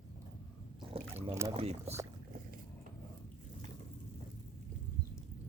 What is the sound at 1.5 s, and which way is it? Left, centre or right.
Speech, right.